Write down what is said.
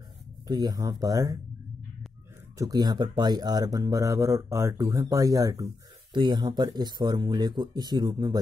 तो यहाँ पर चूंकि यहाँ पर पाई r1 बराबर और r2 है पाई r2, तो यहाँ पर इस फॉर्मूले को इसी रूप में।